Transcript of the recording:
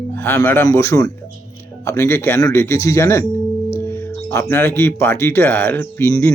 হ্যাঁ ম্যাডাম, বসুন। আপনাকে কেন ডেকেছি জানেন? আপনারা কি পার্টিটার পিন্ডি?